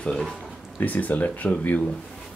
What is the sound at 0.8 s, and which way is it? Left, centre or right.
Speech, left.